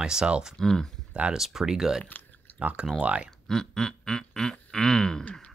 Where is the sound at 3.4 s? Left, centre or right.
Centre.